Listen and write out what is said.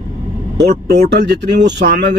और टोटल जितनी वो सामग्री।